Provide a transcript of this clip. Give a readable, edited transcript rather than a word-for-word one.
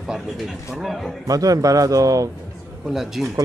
Parlo bene, parlo un po'. Ma tu hai imparato con la gente.